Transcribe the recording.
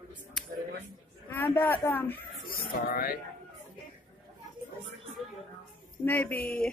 How about, Star Eye. Maybe.